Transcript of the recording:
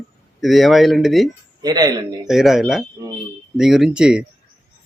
ఇది ఏం ఆయిల్ అండి ఇది? హెయిర్ ఆయిల్ అండి. హెయిర్ ఆయిలా? దీని గురించి.